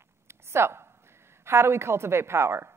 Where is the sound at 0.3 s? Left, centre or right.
Right.